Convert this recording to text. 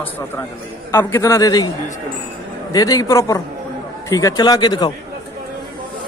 17 kilo. अब कितना दे देगी? 20 किलो दे देगी प्रॉपर। ठीक है, चला के दिखाओ।